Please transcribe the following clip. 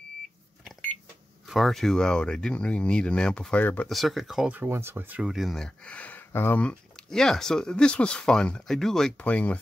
Far too loud. I didn't really need an amplifier, but the circuit called for one, so I threw it in there. Yeah, so this was fun. I do like playing with